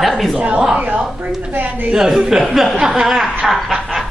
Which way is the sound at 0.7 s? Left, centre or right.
Right.